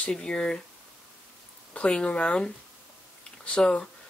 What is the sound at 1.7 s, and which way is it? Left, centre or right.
Speech, centre.